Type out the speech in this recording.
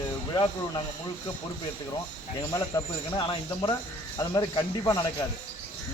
விழாக்குழு நாங்கள் முழுக்க பொறுப்பு ஏற்றுக்கிறோம். எங்கள் மேலே தப்பு இருக்குன்னு. ஆனால் இந்த முறை அது மாதிரி கண்டிப்பாக நடக்காது.